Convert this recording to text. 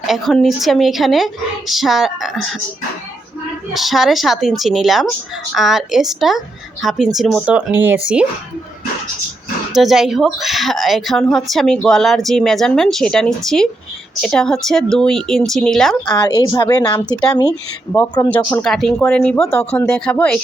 এখন নিচ্ছি আমি এখানে 7.5 ইঞ্চি নিলাম, আর এসটা হাফ ইঞ্চির মতো নিয়েছি। তো যাই হোক, এখন হচ্ছে আমি গলার যে মেজারমেন্ট সেটা নিচ্ছি। এটা হচ্ছে 2 ইঞ্চি নিলাম। আর এইভাবে নামতিটা আমি বক্রম যখন কাটিং করে নিব তখন দেখাবো।